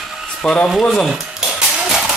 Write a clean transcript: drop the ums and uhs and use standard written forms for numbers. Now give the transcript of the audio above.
С паровозом.